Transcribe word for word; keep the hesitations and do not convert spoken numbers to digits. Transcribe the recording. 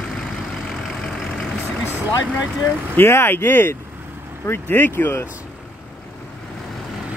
You see me sliding right there? Yeah, I did. Ridiculous.